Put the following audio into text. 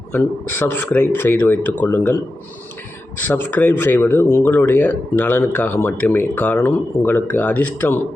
And subscribe செய்து வைத்துக் கொள்ளுங்கள். சப்ஸ்கிரைப் செய்வது உங்களுடைய நலனுக்காக மட்டுமே. காரணம், உங்களுக்கு அதிர்ஷ்டம்.